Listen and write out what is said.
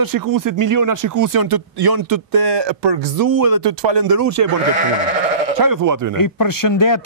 Shikuesit, miliona shikues janë të përgëzu edhe të të falenderu që e bën këtë punë. Çka ju thua atyne? I përshëndet.